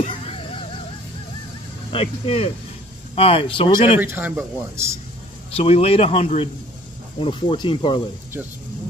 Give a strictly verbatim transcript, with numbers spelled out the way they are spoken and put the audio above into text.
I can't. All right, so we're gonna Works every time but once. So we laid a hundred on a fourteen parlay. Just.